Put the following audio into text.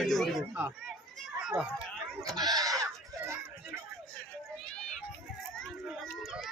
ആ.